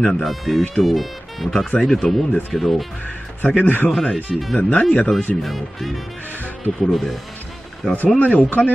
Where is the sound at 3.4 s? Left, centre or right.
Left.